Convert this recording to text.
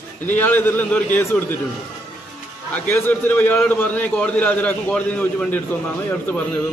പിന്നെ ഇയാളെതിരിൽ എന്തോ ഒരു കേസ് കൊടുത്തിട്ടുണ്ട്. ആ കേസ് എടുത്തിട്ട് ഇയാളോട് പറഞ്ഞ് കോടതിയിൽ ഹാജരാക്കും, കോടതിയിൽ നിന്ന് പോയിട്ട് വണ്ടി എടുത്തൊന്നാണ് ഇയാളടുത്ത് പറഞ്ഞത്.